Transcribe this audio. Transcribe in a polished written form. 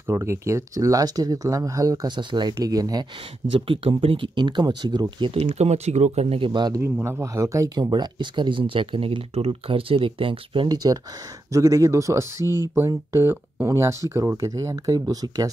करोड़ के किए। Last year की तुलना में हल्का सा स्लाइटली गेन है, जबकि कंपनी की इनकम अच्छी ग्रो की है। तो इनकम अच्छी ग्रो करने के बाद भी मुनाफा हल्का ही क्यों बढ़ा, इसका रीज़न चेक करने के लिए टोटल खर्चे देखते हैं। एक्सपेंडिचर जो कि देखिए 280.79 करोड़ के थे, यानी करीब 281।